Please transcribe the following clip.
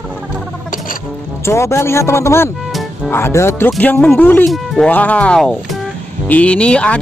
Coba lihat teman-teman, ada truk yang mengguling. Wow, ini ada.